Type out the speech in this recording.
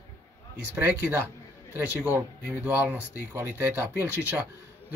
Iz prekida, treći gol individualnosti i kvaliteta Pilčića.